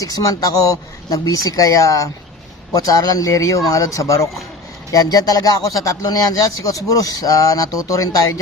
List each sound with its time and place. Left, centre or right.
0.0 s a man's voice: left
4.9 s a man's voice: left